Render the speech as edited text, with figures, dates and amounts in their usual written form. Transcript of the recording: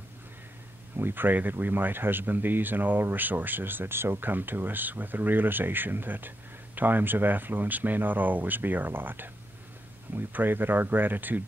We pray that we might husband these and all resources that so come to us with the realization that times of affluence may not always be our lot. We pray that our gratitude